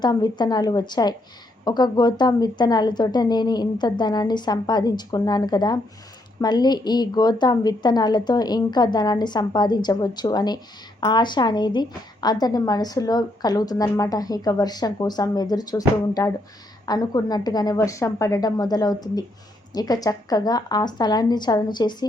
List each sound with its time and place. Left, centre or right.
0.0 s a woman's voice: centre
16.8 s a woman's voice: centre